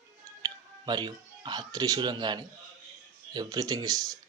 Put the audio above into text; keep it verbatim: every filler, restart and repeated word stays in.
మరియు ఆ త్రిశూలం కానీ, ఎవ్రీథింగ్ is.